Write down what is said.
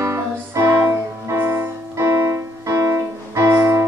Of silence. In this.